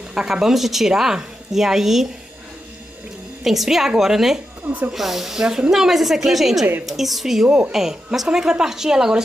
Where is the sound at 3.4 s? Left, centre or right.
Centre.